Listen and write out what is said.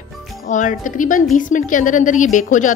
और तकरीबन 20 मिनट के अंदर अंदर ये बेक हो जाता।